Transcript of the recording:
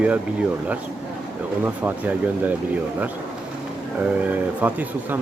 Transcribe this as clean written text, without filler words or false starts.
Duyabiliyorlar. Ona Fatiha gönderebiliyorlar. Fatih Sultan